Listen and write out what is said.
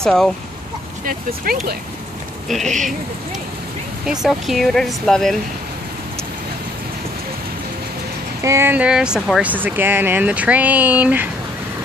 So that's the sprinkler. He's so cute. I just love him. And there's the horses again and the train.